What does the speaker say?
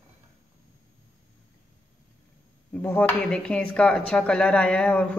बहुत ये देखें इसका अच्छा कलर आया है और।